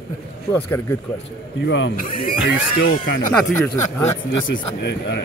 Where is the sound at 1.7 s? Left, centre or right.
Left.